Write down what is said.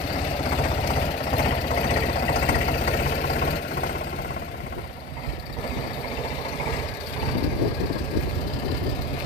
(no speech)